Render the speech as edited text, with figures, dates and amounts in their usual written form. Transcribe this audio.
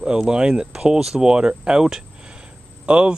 A line that pulls the water out of